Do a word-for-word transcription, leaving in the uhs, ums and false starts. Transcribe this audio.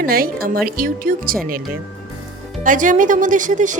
জানাই আমার ইউটিউব চ্যানেলে। আজ আমি তোমাদের সাথে।